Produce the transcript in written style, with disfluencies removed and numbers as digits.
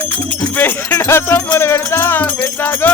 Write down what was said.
పెద్ద సొమ్ములు పెడతా పెద్ద.